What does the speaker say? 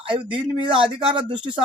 దీని మీద అధికారుల దృష్టి.